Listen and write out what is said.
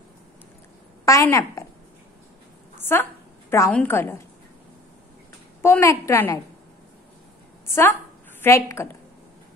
Pineapple. It's a brown color. Pomegranate. It's a red color.